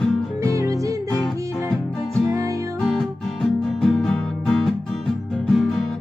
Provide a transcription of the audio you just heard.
मेरो जिन्दगीलाई बचायो।